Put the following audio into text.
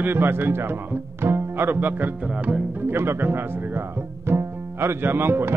Basen Jama, a do Bakari Darame, ken baka ta siriga, a do jaman ko.